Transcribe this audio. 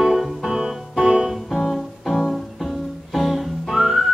(no speech)